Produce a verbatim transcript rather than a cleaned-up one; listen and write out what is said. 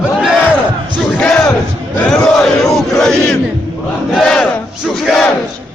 Бандера, Шухевич, герої України! Бандера, Шухевич!